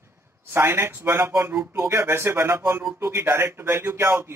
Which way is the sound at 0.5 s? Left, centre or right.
Right.